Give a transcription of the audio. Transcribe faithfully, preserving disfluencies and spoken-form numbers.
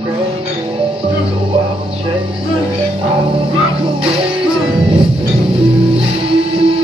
Greatest, so I will chase it. I will be the greatest.